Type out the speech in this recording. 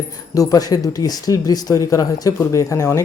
দুপাশে দুটি still bridge তৈরি করা হয়েছে। পূর্বে এখানে অনেক।